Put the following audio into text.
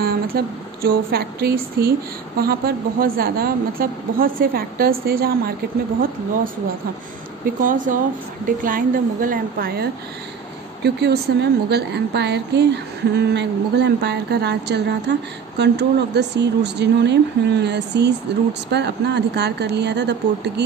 मतलब जो फैक्ट्रीज थी वहाँ पर बहुत ज़्यादा, मतलब बहुत से फैक्टर्स थे जहाँ मार्केट में बहुत लॉस हुआ था। Because of decline the Mughal Empire, क्योंकि उस समय मुग़ल एम्पायर का राज चल रहा था। Control of the sea routes, जिन्होंने सी रूट्स पर अपना अधिकार कर लिया था। द